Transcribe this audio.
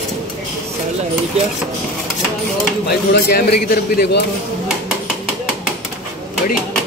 साला है क्या भाई, थोड़ा कैमरे की तरफ भी देखो आप। बड़ी।